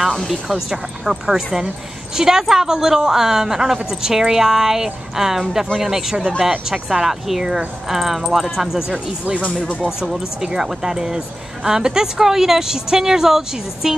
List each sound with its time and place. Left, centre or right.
0.3 s speech: centre
8.9 s speech: right
9.8 s speech: centre